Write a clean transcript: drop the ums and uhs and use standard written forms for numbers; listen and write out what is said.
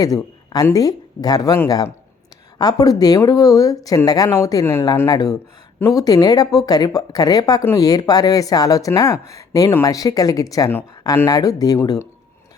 అంది గర్వంగా. అప్పుడు దేవుడు చిన్నగా నవ్వుతూ అన్నాడు, నువ్వు తినేటప్పుడు కరివేపాకును ఏరిపారవేసే ఆలోచన నేను మనిషి కలిగించాను అన్నాడు దేవుడు.